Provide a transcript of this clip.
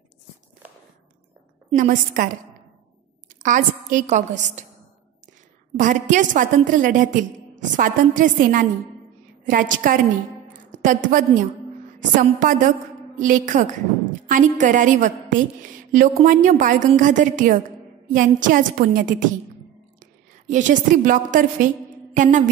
नमस्कार. आज 1 ऑगस्ट. भारतीय स्वातंत्र्य लढ्यातील स्वातंत्र्य सेनानी, राजकारणी, तत्त्वज्ञ, संपादक, लेखक आणि करारी वक्ते लोकमान्य बाळ गंगाधर टिळक यांची आज पुण्यतिथी. यशस्वी ब्लॉगतर्फे त्यांना.